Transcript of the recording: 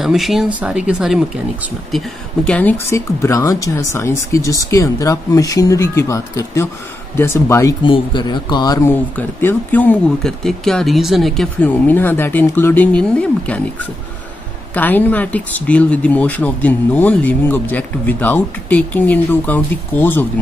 Machine सारे के सारे मैकेनिक्स में आती है। मैकेनिक्स एक ब्रांच है साइंस की जिसके अंदर आप मशीनरी की बात करते हो, जैसे बाइक मूव कर रहे हैं, कार मूव करते हैं, वो क्यों मूव करते हैं, क्या रीजन है, क्या फिनोमिना है, that including in the mechanics. Kinematics deal with the motion of the non-living object without taking into account the cause of the